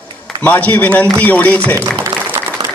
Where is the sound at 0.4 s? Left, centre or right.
Centre.